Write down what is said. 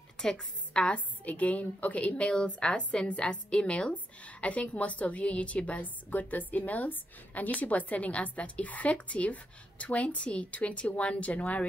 Texts us again, okay, emails us, sends us emails. I think most of you YouTubers got those emails, and YouTube was telling us that effective 2021 January.